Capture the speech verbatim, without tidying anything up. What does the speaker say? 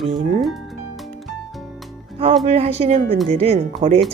사업을 하시는 분들은 거래